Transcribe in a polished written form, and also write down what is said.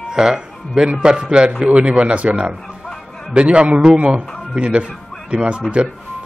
Ah, benn particularité au niveau national, dañu am luuma bu ñu def dimanche bu jot.